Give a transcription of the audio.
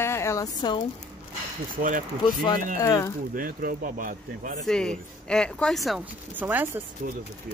Elas são... Por fora é a cortina e por dentro é o babado. Tem várias cores. É, quais são? São essas? Todas aqui.